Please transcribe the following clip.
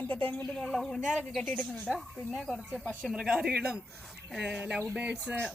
എന്റർടൈൻമെൻറ്റിനുള്ള ഊഞ്ഞാലൊക്കെ കെട്ടിയിട്ടിട്ടുണ്ട്. പിന്നെ കുറച്ച് പക്ഷിമൃഗാദികളും love birds.